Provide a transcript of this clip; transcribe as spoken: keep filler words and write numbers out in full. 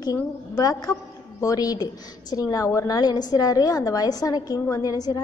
King woke up worried. சரிங்களா? ஒரு நாள் என்ன செய்கிறாரு அந்த வயசான கிங் வந்து என்ன செய்கிறாரு?